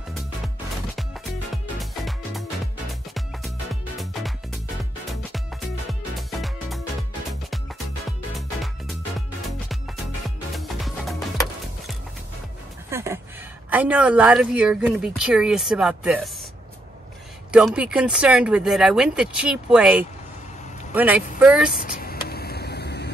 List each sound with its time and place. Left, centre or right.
1.8 s music: centre
5.9 s music: centre
10.5 s music: centre
12.9 s a sound: centre
13.7 s speech: centre
17.5 s speech: centre
22.0 s vehicle: left